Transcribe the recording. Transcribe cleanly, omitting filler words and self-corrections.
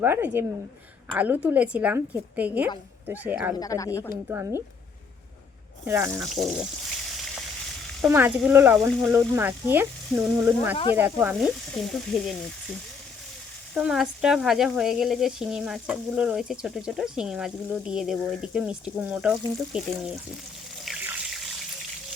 এবার যে আলু তুলেছিলাম ক্ষেত থেকে, তো সেই আলুটা দিয়ে কিন্তু আমি রান্না করব। তো মাছগুলো লবণ হলুদ মাখিয়ে, নুন হলুদ মাখিয়ে দেখো আমি কিন্তু ভেজে নিচ্ছি। তো মাছটা ভাজা হয়ে গেলে যে শিঙি মাছগুলো রয়েছে ছোট ছোট শিঙি মাছগুলো দিয়ে দেবো। এদিকে মিষ্টি কুমড়োটাও কিন্তু কেটে নিয়েছি।